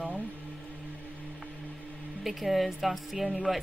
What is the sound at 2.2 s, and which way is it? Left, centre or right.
Speech, centre.